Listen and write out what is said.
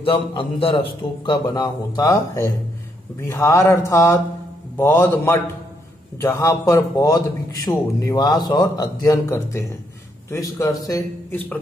एकदम अंदर स्तूप का बना होता है। विहार अर्थात बौद्ध मठ, जहां पर बौद्ध भिक्षु निवास और अध्ययन करते हैं। तो इस प्रकार।